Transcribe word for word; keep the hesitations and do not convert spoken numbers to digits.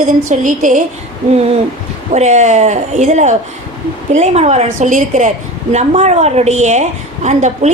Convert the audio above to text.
இருக்குதுன்னு சொல்லிட்டு ஒரு இதில் பிள்ளை மணவாளன் சொல்லியிருக்கிறார். நம்மாழ்வாருடைய அந்த புலி.